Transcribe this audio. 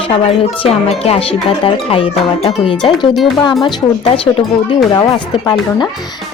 সবাই হচ্ছে আমাকে আশীর্বাদ আর খাইয়ে দেওয়াটা হয়ে যায়। যদিও বা আমার ছোটদা ছোটো বৌদি ওরাও আসতে পারলো না।